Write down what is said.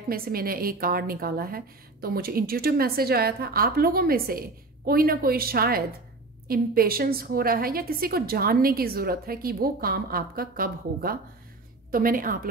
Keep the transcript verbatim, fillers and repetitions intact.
में से मैंने एक कार्ड निकाला है, तो मुझे इंट्यूटिव मैसेज आया था। आप लोगों में से कोई ना कोई शायद इम्पेशंस हो रहा है या किसी को जानने की ज़रूरत है कि वो काम आपका कब होगा, तो मैंने आप।